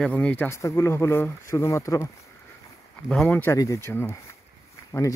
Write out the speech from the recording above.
এবং এই রাস্তাগুলো হলো শুধুমাত্র ভ্রমণচারীদের জন্য, মানে।